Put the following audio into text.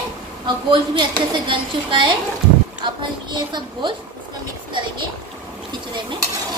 और गोश्त भी अच्छे से गल चुका है। अब हम ये सब गोश्त उसमें मिक्स करेंगे खिचड़े में।